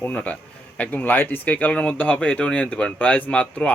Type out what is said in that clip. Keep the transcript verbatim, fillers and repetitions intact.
ওড়নাটা একদম light sky কালারের মধ্যে হবে, এটাও নিয়ে নিতে পারেন। প্রাইস মাত্র।